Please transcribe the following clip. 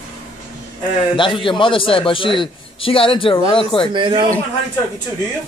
And that's what your mother said, but she got into it real quick. Tomato. You don't want honey turkey too, do you?